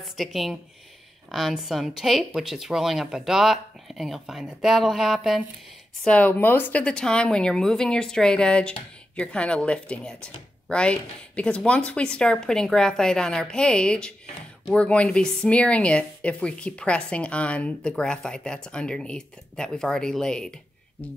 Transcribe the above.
Sticking on some tape, which is rolling up a dot, and you'll find that that'll happen. So most of the time when you're moving your StraitEdge, you're kind of lifting it, right? Because once we start putting graphite on our page, we're going to be smearing it if we keep pressing on the graphite that's underneath that we've already laid.